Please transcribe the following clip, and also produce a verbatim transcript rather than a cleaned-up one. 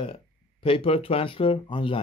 Paper transfer online.